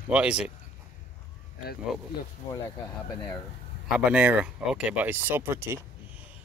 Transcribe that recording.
What is it? It looks more like a habanero. Habanero. Okay, but it's so pretty.